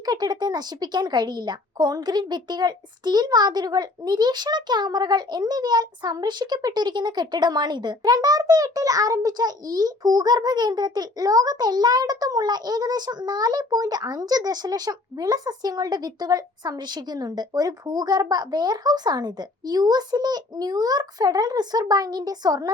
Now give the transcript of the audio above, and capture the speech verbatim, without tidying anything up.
കെട്ടിടത്തെ നശിപ്പിക്കാൻ കഴിയില്ല. കോൺക്രീറ്റ് ഭിത്തികൾ, സ്റ്റീൽ വാതിലുകൾ, നിരീക്ഷണ ക്യാമറകൾ എന്നിവയാൽ സംരക്ഷിക്കപ്പെട്ടിരിക്കുന്ന കെട്ടിടമാണിത്. രണ്ടായിരത്തി എട്ടിൽ ആരംഭിച്ച ഈ ഭൂഗർഭ കേന്ദ്രത്തിൽ ലോകത്തെല്ലായിടത്തുമുള്ള ഏകദേശം നാല് പോയിന്റ് അഞ്ച് ദശലക്ഷം വിളസസ്യങ്ങളുടെ വിത്തുകൾ സംരക്ഷിക്കുന്നുണ്ട്. ഒരു ഭൂഗർഭ വെയർഹൌസ് ആണിത്. യു എസിലെ New York federal reserve ബാങ്കിന്റെ സ്വർണ്ണ.